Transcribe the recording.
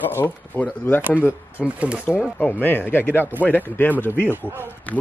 Uh-oh, was that from the storm? Oh man, I got to get out the way. That can damage a vehicle.